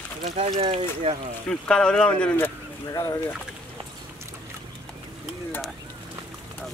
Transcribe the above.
কারা হলে যাবেন জানেন।